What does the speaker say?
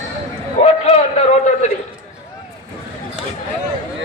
కోర్టులో అంత రోడ్డు.